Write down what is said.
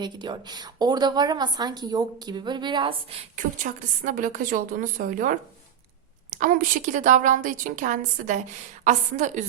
Gidiyor. Orada var ama sanki yok gibi. Böyle biraz kök çakrasında blokaj olduğunu söylüyor. Ama bu şekilde davrandığı için kendisi de aslında